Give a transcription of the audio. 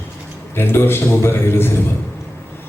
2 വർഷം മുമ്പ് ഇറങ്ങിയൊരു സിനിമ.